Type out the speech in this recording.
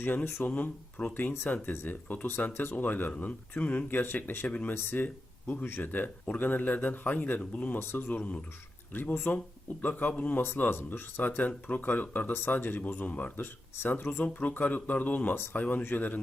Oksijenli solunum, protein sentezi, fotosentez olaylarının tümünün gerçekleşebilmesi bu hücrede organellerden hangilerinin bulunması zorunludur? Ribozom mutlaka bulunması lazımdır. Zaten prokaryotlarda sadece ribozom vardır. Sentrozom prokaryotlarda olmaz. Hayvan hücrelerinde.